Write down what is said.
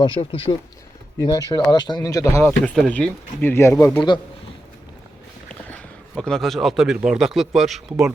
Deklanşör tuşu. Yine şöyle araçtan inince daha rahat göstereceğim bir yer var burada. Bakın arkadaşlar, altta bir bardaklık var. Bu